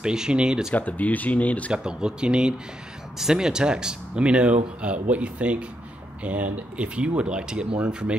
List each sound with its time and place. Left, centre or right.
0.0 s speech: centre
0.7 s speech: left
1.7 s speech: centre